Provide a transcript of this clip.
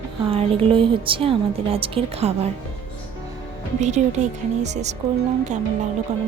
আর এগুলোই হচ্ছে আমাদের আজকের খাবার। ভিডিওটা এখানেই শেষ করলাম। কেমন লাগলো কমেন্ট।